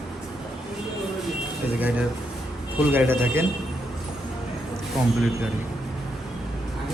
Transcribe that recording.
এই যে গাড়িটার ফুল গাড়িটা দেখেন, কমপ্লিট গাড়ি।